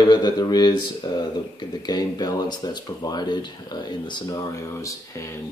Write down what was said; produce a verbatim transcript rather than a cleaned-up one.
That there is, uh, the, the game balance that's provided uh, in the scenarios, and